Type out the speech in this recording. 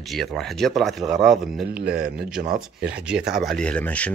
طبعا الحجية طلعت الغراض من الجنط، الحجية تعب عليها لما.